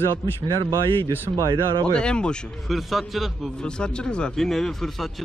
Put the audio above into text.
60 milyar bayiye gidiyorsun, bayide araba yok. O da en boşu. Fırsatçılık bu. Fırsatçılık zaten. Bir nevi fırsatçılık.